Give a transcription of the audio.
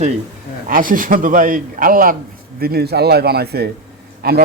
আশি শুধু ভাই আল্লাহর জিনিস আল্লাহ বানাইছে। আমরা।